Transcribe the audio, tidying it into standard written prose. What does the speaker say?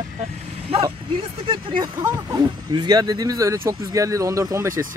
Bak birisi götürüyor. Rüzgar dediğimizde öyle çok rüzgar değil, 14-15 esecek.